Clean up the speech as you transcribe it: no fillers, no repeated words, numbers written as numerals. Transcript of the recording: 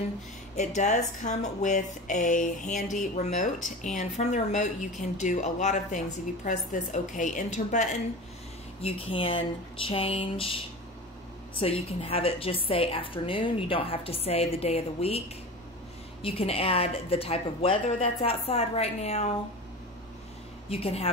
It does come with a handy remote, and from the remote you can do a lot of things. If you press this OK Enter button, you can change, so you can have it just say afternoon. You don't have to say the day of the week. You can add the type of weather that's outside right now. You can have